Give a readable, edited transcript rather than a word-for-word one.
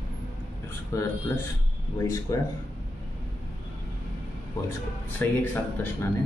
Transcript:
X square plus y square whole square. Psi x ಆದ ತಕ್ಷಣವೇ.